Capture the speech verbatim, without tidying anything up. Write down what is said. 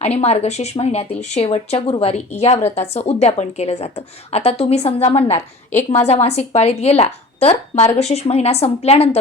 आणि मार्गशीर्ष महिन्यातील शेवटच्या गुरुवारी या व्रताचं उद्यापन केलं जातं. आता तुम्ही समजा म्हणणार, एक माझा मासिक पाळीत गेला तर मार्गशीर्ष महिना संपल्यानंतर.